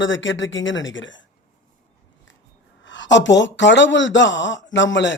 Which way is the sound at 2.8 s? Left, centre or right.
Left.